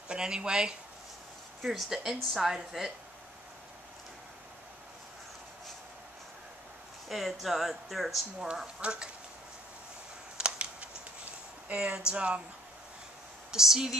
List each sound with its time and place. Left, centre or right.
0.1 s a woman's voice: centre
1.6 s a woman's voice: centre
7.1 s speech: centre
8.8 s speech: right
10.3 s a sound: right
11.7 s speech: centre
13.5 s a woman's voice: centre